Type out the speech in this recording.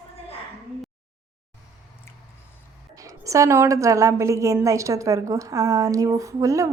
So ನೋಡಿದ್ರಲ್ಲ, ಬೆಳಿಗ್ಗೆಯಿಂದ ಇಷ್ಟೊತ್ತವರೆಗೂ ನೀವು ಫುಲ್ಲು.